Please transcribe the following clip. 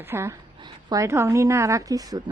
ค่ะฝอยทองนี่น่ารักที่สุด